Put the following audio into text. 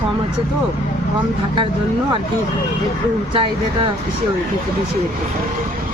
কম আছে তো, কম থাকার জন্য আর কি একটু চাহিদাটা বেশি হইতেছে, বেশি হইতেছে।